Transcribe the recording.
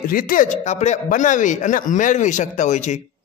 રીતે જ આપણે બનાવી અને મેળવી શકતા હોય છે.